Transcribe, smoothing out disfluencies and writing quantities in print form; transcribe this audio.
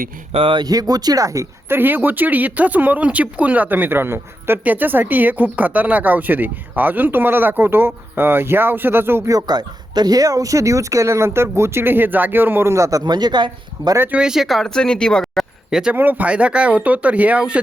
हे गोचीड आहे, तर हे गोचीड इथंच मरून चिपकून जातं मित्रांनो. तर त्याच्यासाठी हे खूप खतरनाक औषध आहे. अजून तुम्हाला दाखवतो ह्या औषधाचा उपयोग काय. तर हे औषध यूज केल्यानंतर गोचिडे हे जागेवर मरून जातात. म्हणजे काय, बऱ्याच वेळेस एक अडचण येते बघा, याच्यामुळं फायदा काय होतो, तर हे औषध.